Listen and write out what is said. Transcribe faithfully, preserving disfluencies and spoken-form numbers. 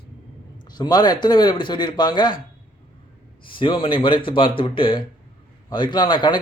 சுமார் எத்தனை பேர் எப்படி சொல்லியிருப்பாங்க? சிவமணி முறைத்து பார்த்துவிட்டு, அதுக்கெல்லாம் நான் கணக்கு.